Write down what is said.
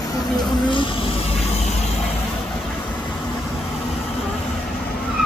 On est.